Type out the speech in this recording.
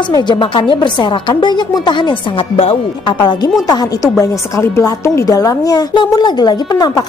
Meja makannya berserakan banyak muntahan yang sangat bau. Apalagi muntahan itu banyak sekali belatung di dalamnya. Namun lagi-lagi penampakan